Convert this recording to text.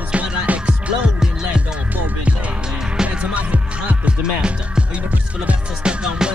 Is what I explode and land on foreign land. Hands on my hip hop is the master. A universe full of masters stuck on one.